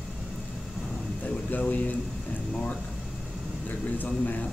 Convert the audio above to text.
They would go in and mark their grids on the map.